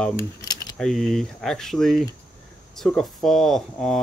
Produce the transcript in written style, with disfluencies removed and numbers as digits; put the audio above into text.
I actually took a fall